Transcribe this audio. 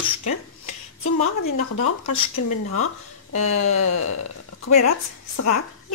الشكل. ثم غادي ناخذها ونبقى نشكل منها كويرات صغار.